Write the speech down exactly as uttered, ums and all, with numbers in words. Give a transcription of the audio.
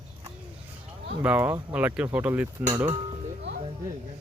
బావా మా లక్కీ ఫోటోలు తీస్తున్నాడు.